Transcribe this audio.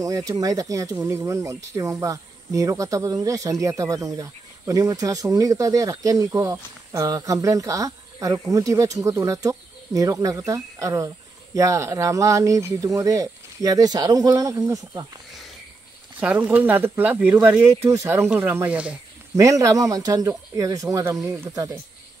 Ong·achim mai dakengachim uni gimin on·titimangba nirokataba dongja, sandiataba dongja. Uni gimin chinga songni gitade raken iko complain ka·a, aro committee-ba chingko donatjok nirokna gita, aro ia ramani bidingode iade Sarongkolana kingking soka. Sarongkol Nadikpila, Birubari to Sarongkol rama iade. Main rama man·chanjok iade songadamni gitade.